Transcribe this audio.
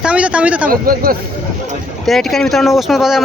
थांब इथं, थांब इथं, थांब. त्या ठिकाणी मित्रांनो, वसमत बाजार.